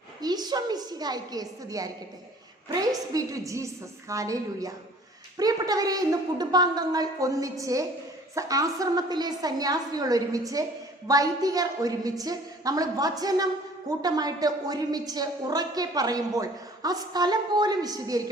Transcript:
ഈശോ മിശിഹായ്ക്ക് സ്തുതിയായിരിക്കട്ടെ. Praise be to Jesus. Hallelujah. പ്രിയപ്പെട്ടവരെ, ഇന്ന് കുടുംബാംഗങ്ങൾ ഒന്നിച്ച്, ആശ്രമത്തിലെ സന്യാസികൾ ഒരുമിച്ച്, വൈദികർ ഒരുമിച്ച്, നമ്മൾ വചനം കൂട്ടമായിട്ട് ഒരുമിച്ച് ഉറക്കെ പറയുമ്പോൾ ആ സ്ഥലം പോലും വിശദീകരിക്കും.